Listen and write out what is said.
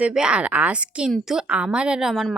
দেবে। আর আজ কিন্তু আমার আর আমার।